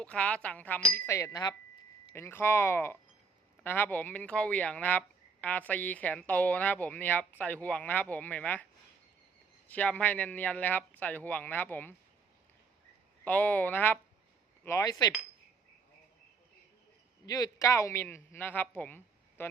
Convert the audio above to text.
ลูกค้าสั่งทำพิเศษนะครับ เป็นข้อ นะครับผมเป็นข้อเหวี่ยงนะครับ RC แขนโตนะครับผมนี่ครับใส่ห่วงนะครับผมเห็นไหม เชื่อมให้เนียนๆเลยครับ ใส่ห่วงนะครับผม โตนะครับ110ยืด9มิลนะครับผมตัว